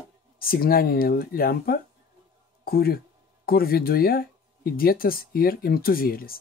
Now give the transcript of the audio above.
Signalinė lempa, kur viduje įdėtas ir imtuvėlis.